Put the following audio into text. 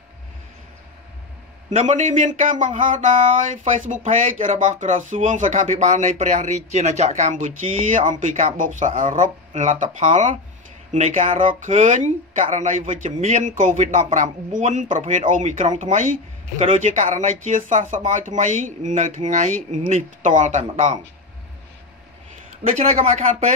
នៅមុននេះមានការបង្ហោះដោយ Facebook Page របស់ក្រសួងសុខាភិបាលនៃព្រះរាជាណាចក្រកម្ពុជា អំពីការបូកសរុបលទ្ធផលនៃការរកឃើញករណីវិជ្ជមាន COVID-19 ប្រភេទអូមីក្រុងថ្មី ក៏ដូចជាករណីជាសះស្បើយថ្មីនៅថ្ងៃនេះផ្ទាល់តែម្ដង។ ដូច្នេះកុំឲ្យខាតពេល។